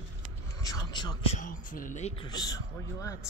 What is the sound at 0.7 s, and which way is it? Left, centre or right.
A man's voice, centre.